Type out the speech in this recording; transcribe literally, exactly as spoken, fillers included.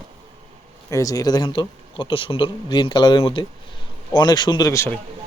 এই যে এটা দেখেন তো কত সুন্দর গ্রিন কালারের মধ্যে, অনেক সুন্দর একটা শাড়ি।